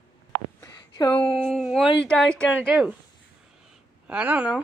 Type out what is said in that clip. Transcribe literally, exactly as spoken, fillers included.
So, what are you guys gonna do? I don't know.